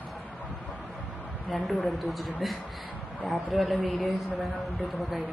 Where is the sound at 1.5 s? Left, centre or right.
Centre.